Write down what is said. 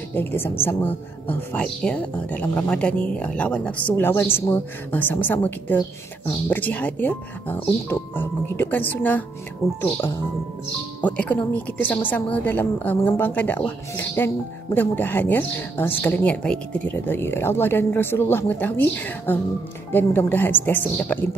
Dan kita sama-sama fight ya dalam Ramadan ni, lawan nafsu, lawan semua, sama-sama kita berjihad ya untuk menghidupkan sunnah, untuk ekonomi kita sama-sama dalam mengembangkan dakwah. Dan mudah-mudahan ya segala niat baik kita diredai oleh Allah dan Rasulullah mengetahui, dan mudah-mudahan sentiasa mendapat limpahan.